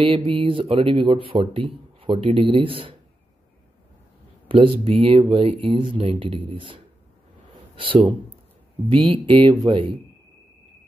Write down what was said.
OAB is already we got 40 degrees plus BAY is 90 degrees. So BAY